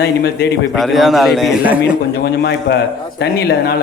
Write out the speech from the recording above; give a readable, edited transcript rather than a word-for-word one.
இனிமேல் தேடி போய் பிடிக்கணும். ஜிலேபி எல்லா மீனும் கொஞ்சம் கொஞ்சமாக இப்போ தண்ணி இல்லாதனால.